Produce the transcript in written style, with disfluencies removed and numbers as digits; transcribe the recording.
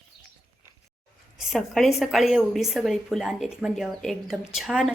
सकाळी सकाळी एवढी सगळी फुलं आणली ती म्हणजे एकदम छान.